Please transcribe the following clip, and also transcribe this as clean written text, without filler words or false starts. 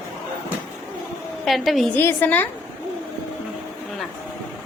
প্যান্টটা ভিজে গেছে না? না।